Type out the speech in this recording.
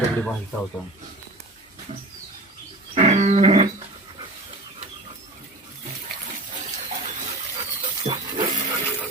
दगडी भाजी चावतो.